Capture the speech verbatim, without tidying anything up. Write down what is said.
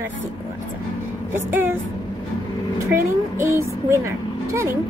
Let's see. This is training is winner. Training.